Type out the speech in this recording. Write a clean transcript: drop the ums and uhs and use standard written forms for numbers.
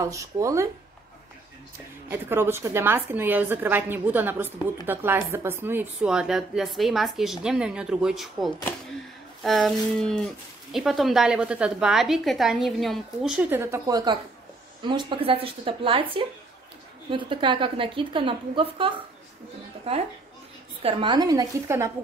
Школы. Это коробочка для маски, но я ее закрывать не буду, она просто будет туда класть запасную и все. А для своей маски ежедневной у нее другой чехол. И потом дали вот этот бабик, это они в нем кушают. Это такое, как, может показаться, что это платье, но это такая, как накидка на пуговках. Вот она такая, с карманами, накидка на пуговках.